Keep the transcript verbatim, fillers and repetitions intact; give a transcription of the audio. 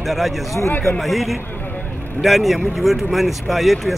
Daraja zuri kama hili ndani ya mji wetu, manispaa yetu ya.